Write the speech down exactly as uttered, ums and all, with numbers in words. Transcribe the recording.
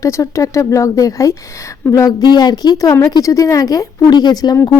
একটা ছোট্ট একটা ব্লগ দেখাই, ব্লগ দিয়ে আর কি। তো আমরা কিছুদিন আগে পুরী গেছিলাম।